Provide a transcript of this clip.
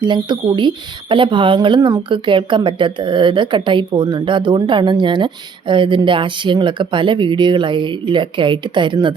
Length കൂടി പല ഭാഗങ്ങളും നമുക്ക് കേൾക്കാൻ പറ്റാത്ത ഇത് കട്ടായി പോകുന്നുണ്ട്. അതുകൊണ്ടാണ് ഞാൻ ഇതിന്റെ ആശയങ്ങളൊക്കെ പല വീഡിയോകളായിലൊക്കെ ആയിട്ട് തരുന്നത്.